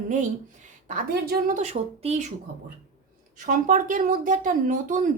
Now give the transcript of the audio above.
নেই, তাদের জন্য তো সত্যিই সুখবর। সম্পর্কের মধ্যে একটা নতুন।